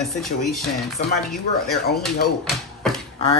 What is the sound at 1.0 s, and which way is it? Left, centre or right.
Speech, left.